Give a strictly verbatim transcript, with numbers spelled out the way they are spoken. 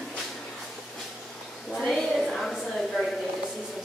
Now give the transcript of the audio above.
Today is honestly a great day to see some.